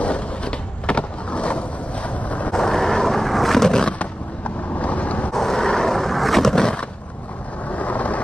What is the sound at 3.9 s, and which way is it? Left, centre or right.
Vehicle, left.